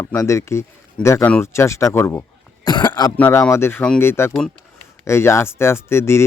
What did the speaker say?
আপনাদেরকে দেখানোর চেষ্টা করব। আপনারা আমাদের সঙ্গেই থাকুন। এই যে আস্তে আস্তে ধীরে।